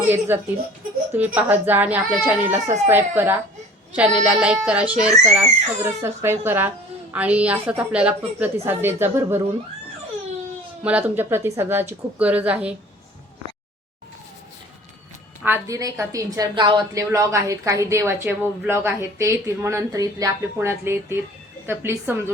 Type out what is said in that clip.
येत जातील, तुम्ही पाहत जा आणि आपल्या चॅनेलला सबस्क्राईब करा, चॅनेलला लाईक करा, शेअर करा, सगळं सबस्क्राईब करा आणि असंच आपल्याला प्रतिसाद देत जा भरभरून. मला तुमच्या प्रतिसादाची खूप गरज आहे. आधी नाही का 3-4 गावातले व्लॉग आहेत, काही देवाचे व्लॉग आहेत, ते येतील, मग नंतर इथले आपले पुण्यातले येतील. तर प्लीज समजून.